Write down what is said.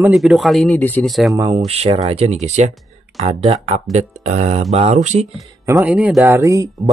Di video kali ini di sini saya mau share aja nih guys ya. Ada update baru sih. Memang ini dari